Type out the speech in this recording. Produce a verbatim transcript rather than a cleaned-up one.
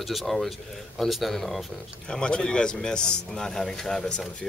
Just always understanding the offense. How much will you guys miss not having Travis on the field?